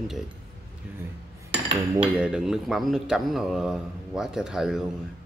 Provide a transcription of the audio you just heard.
Anh chị. Này mua về đựng nước mắm nước chấm rồi quá trời thầy luôn rồi.